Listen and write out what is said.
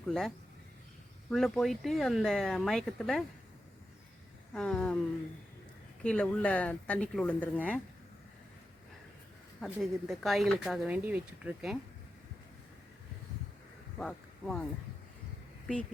உள்ளே போயிட்டு அந்த மயக்கத்தில் கீழே உள்ள தண்ணிக்குள்ளே விழுந்துருங்க. அது இந்த காய்களுக்காக வேண்டி வச்சுட்ருக்கேன். வாங்க. பீக்.